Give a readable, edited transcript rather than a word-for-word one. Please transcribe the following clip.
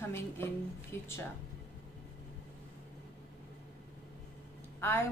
Coming in future. I